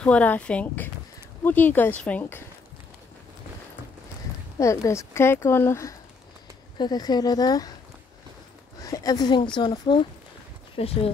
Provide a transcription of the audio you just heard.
What I think. What do you guys think? Look, there's cake on the Coca-Cola there. Everything's on the floor, especially.